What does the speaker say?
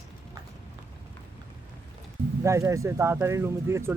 Guys এসে তাড়াতাড়ি রুমের দিকে চলে।